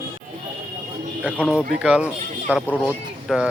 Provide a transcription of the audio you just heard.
এখনও বিকাল, তারপর রোদটা।